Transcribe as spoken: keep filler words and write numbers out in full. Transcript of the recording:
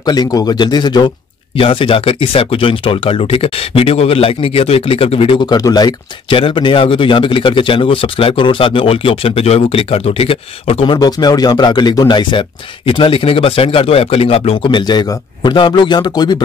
का लिंक होगा, जल्दी से जाओ यहाँ से जाकर इस ऐप को जो इंस्टॉल कर लो, ठीक है। वीडियो को अगर लाइक नहीं किया तो एक क्लिक करके वीडियो को कर दो लाइक। चैनल पर नए आ गए तो यहाँ पे क्लिक करके चैनल को सब्सक्राइब करो और साथ में ऑल की ऑप्शन पे जो है वो क्लिक कर दो, ठीक है। और कमेंट बॉक्स में और यहाँ पर आकर लिख दो नाइस ऐप। इतना लिखने के बाद सेंड कर दो, ऐप का लिंक आप लोगों को मिल जाएगा। वरना आप लोग यहाँ पर कोई भी।